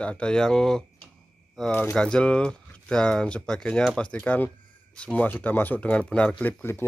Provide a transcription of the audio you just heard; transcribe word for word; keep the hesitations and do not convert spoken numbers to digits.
Ada yang eh, ganjel dan sebagainya. Pastikan semua sudah masuk dengan benar klip-klipnya.